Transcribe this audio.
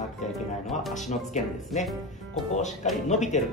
なくてはいけないのは足の付け根ですね。ここをしっかり伸びてる。